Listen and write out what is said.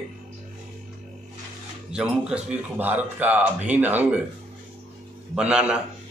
जम्मू कश्मीर को भारत का अभिन्न अंग बनाना।